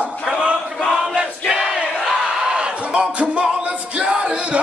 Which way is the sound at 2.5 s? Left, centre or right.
Right.